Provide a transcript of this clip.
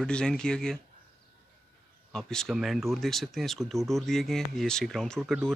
Design किया गया है। आप इसका मेन डोर देख सकते हैं, इसको दो डोर दिए गए हैं। ये इसके ग्राउंड फ्लोर का डोर।